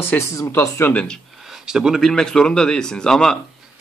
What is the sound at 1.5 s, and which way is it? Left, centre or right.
A man's voice, centre.